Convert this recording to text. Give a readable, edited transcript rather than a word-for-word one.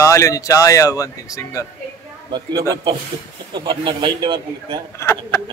ಖಾಲಿ ಒಂಜಿ ಚಾಯ ಅಂತೀನಿ ಸಿಂಗಲ್. ಬತ್ತಿನ ಗೊತ್ತ ಬರ್ನಾಗ ಲೈನ್ ಬರ್ಪುಂಡು.